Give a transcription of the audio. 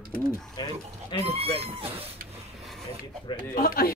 Ooh. And it threatens. And it threatens.